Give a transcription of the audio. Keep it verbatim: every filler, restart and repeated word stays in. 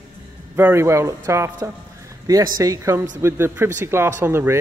Very well looked after. The S E comes with the privacy glass on the rear.